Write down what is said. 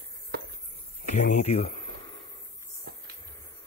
Qué nítido.